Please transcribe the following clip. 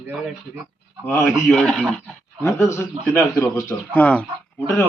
ಹಾಂ, ಈ 7 ಅರ್ಧ ದಿವಸ ತಿನ್ನಾಕ್ತಿಲ್ವ ಫಸ್ಟು? ಹಾಂ. ಊಟನೇ.